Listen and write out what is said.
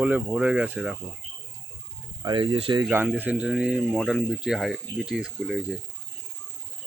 বলে ভরে গেছে দেখো। আর এই যে সেই Gandhi Centenary modern BT school, এই যে।